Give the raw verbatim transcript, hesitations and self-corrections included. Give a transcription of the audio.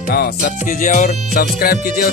हाँ, सर्च कीजिए और सब्सक्राइब कीजिए।